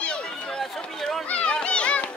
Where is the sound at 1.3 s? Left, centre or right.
Left.